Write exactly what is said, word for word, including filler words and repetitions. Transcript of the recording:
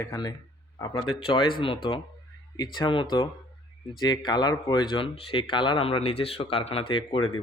এখানে আপনাদের চয়েস মতো, ইচ্ছা মতো যে কালার প্রয়োজন সেই কালার আমরা নিজস্ব কারখানা থেকে করে দিব।